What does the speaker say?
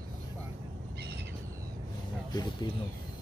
Mga Pilipino.